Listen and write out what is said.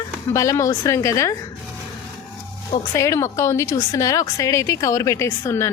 బలం అవసరం కదా. ఒక సైడ్ మొక్క ఉంది చూస్తున్నారా, ఒక సైడ్ అయితే కవర్ పెట్టేస్తున్నాను.